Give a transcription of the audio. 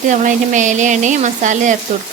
നമ്മളതിന്റെ മേലെയാണ് മസാല ചേർത്ത് കൊടുക്കുക.